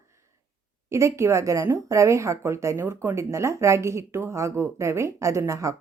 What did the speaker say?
ಇದಕ್ಕಿವಾಗ ನಾನು ರವೆ ಹಾಕ್ಕೊಳ್ತಾ ಇದ್ದೀನಿ. ಹುರ್ಕೊಂಡಿದ್ನಲ್ಲ ರಾಗಿ ಹಿಟ್ಟು ಹಾಗೂ ರವೆ, ಅದನ್ನು.